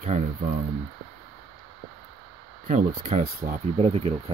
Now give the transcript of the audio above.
Kind of looks kind of sloppy, but I think it'll